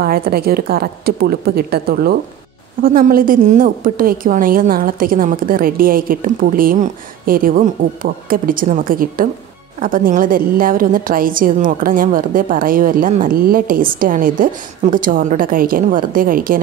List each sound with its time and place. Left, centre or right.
0.0 s a woman's voice: right